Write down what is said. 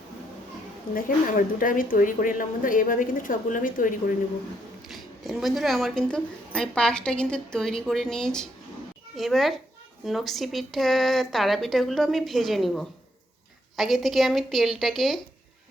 দেখেন আমার দুটো আমি তৈরি করে নিলাম বন্ধুরা। এভাবে কিন্তু সবগুলো আমি তৈরি করে নেব। দেন বন্ধুরা, আমার কিন্তু আমি পাঁচটা কিন্তু তৈরি করে নিয়েছি। এবার নকশি পিঠা, তারা পিঠাগুলো আমি ভেজে নিব। আগে থেকে আমি তেলটাকে